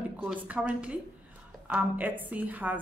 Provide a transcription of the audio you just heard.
Because currently Etsy has